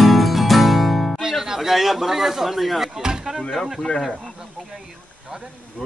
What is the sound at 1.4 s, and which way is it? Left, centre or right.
Speech, centre.